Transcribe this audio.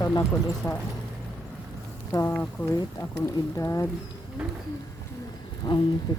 Nako di sa Kuwait akong edad.